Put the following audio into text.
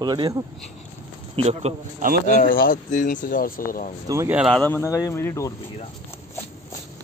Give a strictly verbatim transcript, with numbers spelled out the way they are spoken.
पकड़ियो देखो हमें तो तीन सौ चार सौ ग्राम। तुम्हें क्या रहा था, मैंने कहा ये मेरी डोर पे गिरा।